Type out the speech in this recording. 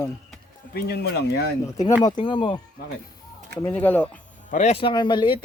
Opinion mo lang yan. Tingnan mo, tingnan mo. Bakit? Kami ni Kalo. Parehas lang kayo maliit.